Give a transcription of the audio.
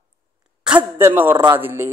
قدمه الراضي.